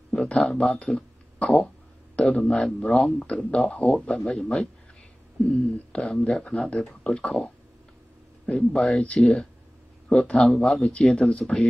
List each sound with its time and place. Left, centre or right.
0.3 s speech: centre
0.6 s speech: left
0.9 s a sound: left
2.1 s speech: centre